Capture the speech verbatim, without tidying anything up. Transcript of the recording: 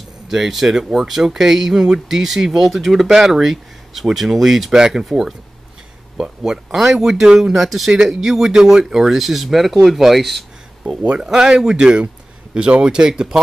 They said it works okay even with D C voltage with a battery, switching the leads back and forth. But what I would do, not to say that you would do it, or this is medical advice, but what I would do is I would take the